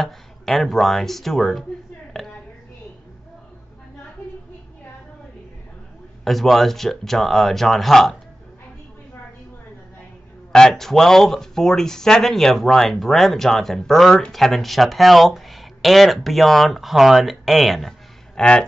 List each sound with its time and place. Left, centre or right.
0.0 s speech: centre
2.1 s a sound: centre
6.2 s speech: centre
10.5 s speech: centre
18.3 s speech: centre